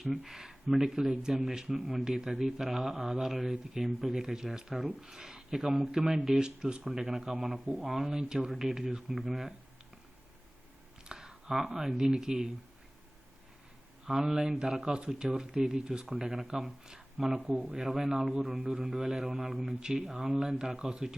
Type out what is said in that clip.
Medical examination వంటి తదితర ఆధారాలు అయితే ఎంపిక అయితే చేస్తారు. ఇక ముఖ్యమైన డేట్స్ చూసుకుంటే కనుక మనకు ఆన్లైన్ చివరి డేట్ చూసుకుంటే కనుక దీనికి ఆన్లైన్ దరఖాస్తు చివరి తేదీ చూసుకుంటే కనుక మనకు 24/2/2024 నుంచి ఆన్లైన్ దరఖాస్తు.